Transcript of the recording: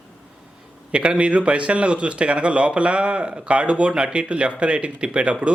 ఇక్కడ మీరు పరిశీలనకు చూస్తే కనుక లోపల కార్డు బోర్డును అటు ఇటు లెఫ్ట్ రైట్కి తిప్పేటప్పుడు.